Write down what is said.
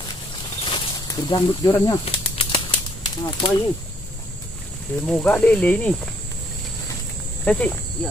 Berdangdut jorannya. Apa ini? Semoga lele ini. Sih. Iya.